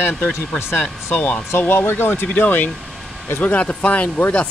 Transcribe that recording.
13%, so on. So what we're going to be doing is we're going to have to find where that